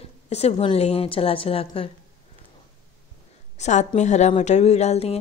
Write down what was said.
इसे भून लिए हैं चला चला कर। साथ में हरा मटर भी डाल दिए।